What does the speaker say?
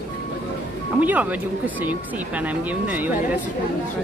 Amúgy jól vagyunk, köszönjük szépen, MG, nagyon jól érezzük magunkat.